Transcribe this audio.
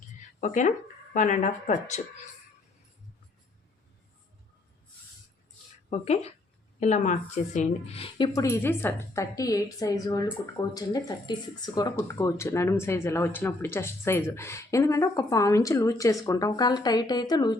ఓకేనా? 1.5 ఖర్చు. ఓకే, ఇలా మార్క్ చేసేయండి. ఇప్పుడు ఇది 38 సైజు వాళ్ళు కుట్టుకోవచ్చు అండి, 36 కూడా కుట్టుకోవచ్చు. నడుము సైజు ఇలా వచ్చినప్పుడు చెస్ట్ సైజు, ఎందుకంటే ఒక పావు ఇంచు లూజ్ చేసుకుంటాం. ఒకవేళ టైట్ అయితే లూజ్.